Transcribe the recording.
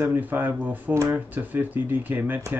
75 Will Fuller to 50 DK Metcalf.